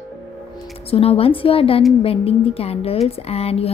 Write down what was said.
So now once you are done bending the candles and you